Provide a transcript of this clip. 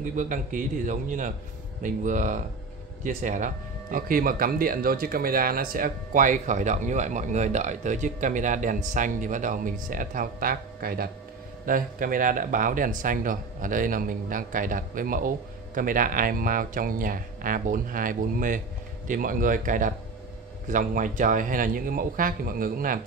Cái bước đăng ký thì giống như là mình vừa chia sẻ đó. Khi mà cắm điện rồi chiếc camera nó sẽ quay khởi động như vậy, mọi người đợi tới chiếc camera đèn xanh thì bắt đầu mình sẽ thao tác cài đặt. Đây, camera đã báo đèn xanh rồi. Ở đây là mình đang cài đặt với mẫu camera Imou trong nhà A424M. Thì mọi người cài đặt dòng ngoài trời hay là những cái mẫu khác thì mọi người cũng làm.